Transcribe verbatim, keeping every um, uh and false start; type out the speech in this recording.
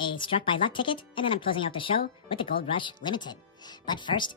A Struck by Luck ticket, and then I'm closing out the show with the Gold Rush Limited. But first,